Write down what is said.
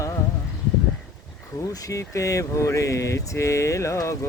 খুশিতে ভরেছে।